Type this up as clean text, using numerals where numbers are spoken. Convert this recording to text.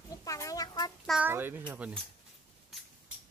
Tangannya kotor. Kalau ini siapa nih?